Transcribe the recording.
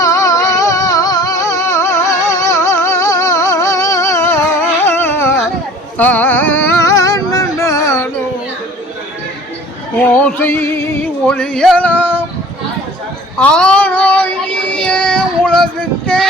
ஓசை ஒளியலாம் ஆனாய் நீயே உலகுக்கே.